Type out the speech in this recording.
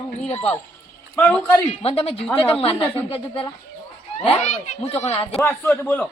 નહીં રે પાવ. પણ હું કર્યું? મને તમે જીવતે કેમ માર નાખ્યો એમ કહેજો પેલા. હે, હું તો કોણ આજે વાત શું હતું બોલો.